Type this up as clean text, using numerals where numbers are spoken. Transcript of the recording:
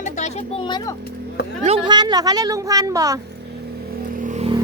มาต่อยช่วยปรุงไหมลูก ลุงพันธุ์เหรอคะเรียกลุงพันธุ์บ่